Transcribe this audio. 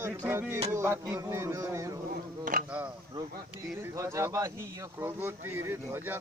পৃথিৱীৰ বাকীবোৰ বহুত। প্ৰগতিৰ ধ্বজাবাহী। প্ৰগতিৰ ধ্বজা।